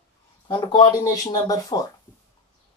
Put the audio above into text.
And coordination number 4.